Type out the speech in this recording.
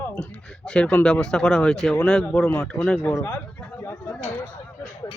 সেরকম ব্যবস্থা করা হয়েছে। অনেক বড় মাঠ, অনেক বড়।